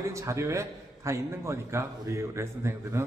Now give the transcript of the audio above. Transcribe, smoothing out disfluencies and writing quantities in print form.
자료에 다 있는 거니까 우리 레슨생들은.